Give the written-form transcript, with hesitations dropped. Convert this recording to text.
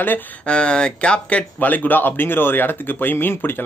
கேப்கெட் வளைகுடா அப்படிங்கிற ஒரு இடத்துக்கு போய் மீன் பிடிக்கலாம்.